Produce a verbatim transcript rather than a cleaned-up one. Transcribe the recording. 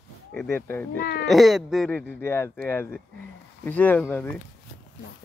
এদেরটা এ দূরে আছে আছে। বিশেষ না।